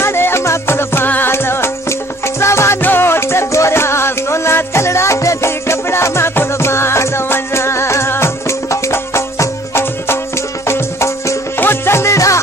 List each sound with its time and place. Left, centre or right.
0.0 s music: left